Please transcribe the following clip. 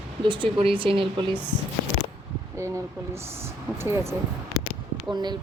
দুষ্টুই পরিয়েছে এই nail polish, এই nail polish, ঠিক আছে। ওর নেল।